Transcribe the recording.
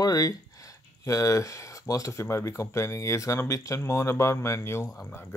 Worry. Yeah, most of you might be complaining it's gonna be and moan about menu. I'm not.